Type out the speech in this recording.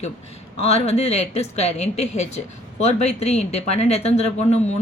Cube. R வந்து இதில் 8 square into h 4 by 3 into 12 எத்தனை தடவை போடணும்? மூணு.